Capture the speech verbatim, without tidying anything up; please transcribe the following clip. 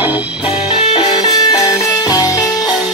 (no speech)